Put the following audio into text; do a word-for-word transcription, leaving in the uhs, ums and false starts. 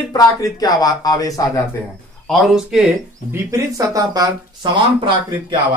प्राकृत के आवेश आ जाते हैं और उसके विपरीत सतह पर समान प्राकृत के।